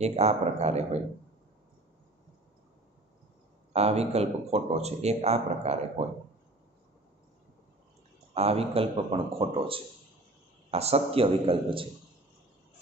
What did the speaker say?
એક આ પ્રકારે હોય. આ વિકલ્પ ખોટો છે. એક આ પ્રકારે હોય. આ વિકલ્પ પણ ખોટો છે. આ સત્ય વિકલ્પ છે.